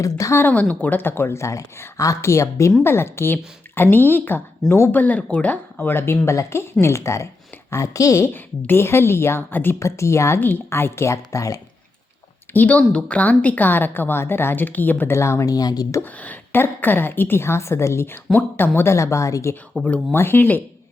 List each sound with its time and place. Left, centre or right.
0.0 s speech: left
0.3 s a woman's voice: left
5.9 s speech: left
8.3 s speech: left
9.7 s speech: left
12.5 s a woman's voice: centre; by 15.4 s left
15.4 s speech: left
16.1 s a woman's voice: left
19.8 s a woman's voice: centre